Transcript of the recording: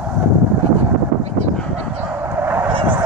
Right there, right there, right there.